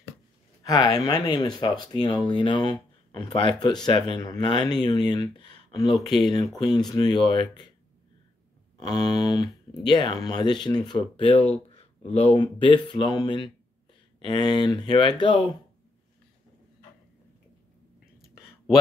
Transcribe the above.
Hi, my name is Faustino Lino. I'm 5'7". I'm not in the union. I'm located in Queens, New York. Yeah, I'm auditioning for Biff Loman, and here I go.